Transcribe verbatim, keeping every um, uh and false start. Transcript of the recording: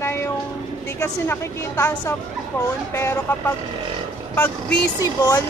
Na yung hindi kasi nakikita sa phone, pero kapag pag visible,